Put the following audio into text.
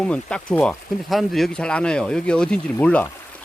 보면 딱 좋아. 근데 사람들이 여기 잘 안 와요. 여기 어딘지를 몰라.